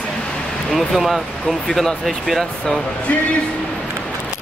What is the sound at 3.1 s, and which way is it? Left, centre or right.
Speech, left.